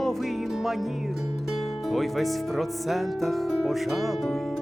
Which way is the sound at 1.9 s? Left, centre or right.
Centre.